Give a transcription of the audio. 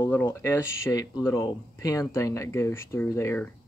A little S-shaped little pin thing that goes through there.